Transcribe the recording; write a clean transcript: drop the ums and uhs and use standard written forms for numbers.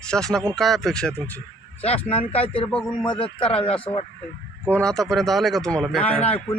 शासनाकडून काय अपेक्षा आहे तुमची? शासनाने काहीतरी बघून मदत करावी असं वाटतंय. कोण आतापर्यंत आले का तुम्हाला भेटायला? नाही. नाही. कुणी.